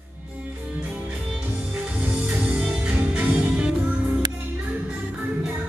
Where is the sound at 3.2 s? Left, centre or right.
Right.